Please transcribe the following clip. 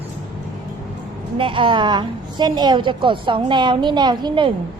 เส้นเอวจะกดสองแนวนี่แนวที่หนึ่ง